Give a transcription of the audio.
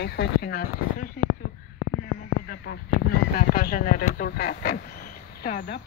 Koristeći narcisošnicu ne mogu da postignu zapažene rezultate. Sada.